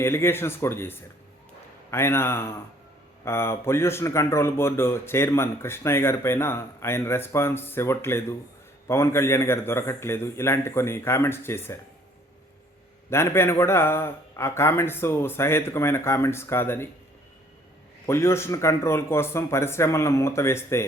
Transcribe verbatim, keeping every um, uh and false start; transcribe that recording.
Allegations కూడా చేశారు. ఆయన pollution control board chairman Krishnaiah గారి పైన ఆయన రెస్పాన్స్ ఇవ్వట్లేదు, పవన్ కళ్యాణ్ గారు దొరకట్లేదు, ఇలాంటి కొన్ని కామెంట్స్ చేశారు. దానిపైన కూడా ఆ కామెంట్స్ సహేతుకమైన కామెంట్స్ కాదని, పొల్యూషన్ కంట్రోల్ కోసం పరిశ్రమలను మూతవేస్తే.